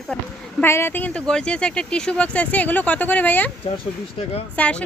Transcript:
ভাইয়ের হাতে কিন্তু গর্জিয়াস একটা টিস্যু বক্স আছে, এগুলো কত করে ভাইয়া? 420 টাকা। 400।